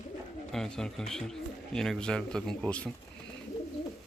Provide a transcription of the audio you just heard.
Evet arkadaşlar, yine güzel bir takım kostüm.